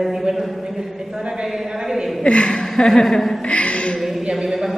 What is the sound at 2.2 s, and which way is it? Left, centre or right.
Speech, left.